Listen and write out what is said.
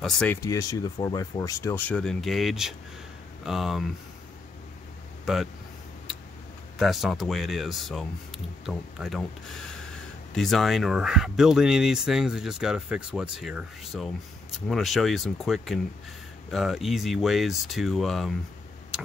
A safety issue. The 4x4 still should engage, but that's not the way it is. So I don't design or build any of these things. I just got to fix what's here. So I'm going to show you some quick and easy ways to